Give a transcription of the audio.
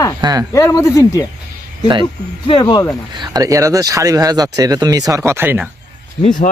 হ্যাঁ, এর মধ্যে তিনটে, কিন্তু পেয়ে পাওয়া যায় না। আর এরা যে সারি ভাবে যাচ্ছে, এটা তো মিস হওয়ার কথাই না। মিস।